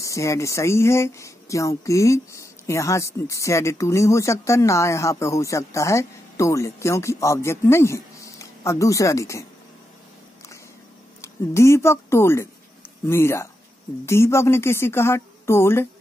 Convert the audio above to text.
Said सही है क्योंकि यहाँ सेड टू नहीं हो सकता, ना यहाँ पे हो सकता है टोल्ड, क्योंकि ऑब्जेक्ट नहीं है। अब दूसरा देखें, दीपक टोल्ड मीरा। दीपक ने किसे कहा? टोल्ड।